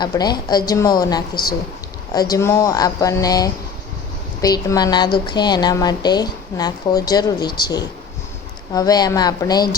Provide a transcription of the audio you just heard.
આપણે અજમો નાખીશું. અજમો આપણને પેટમાં ના દુખે એના માટે નાખવો જરૂરી છે. હવે એમાં આપણે.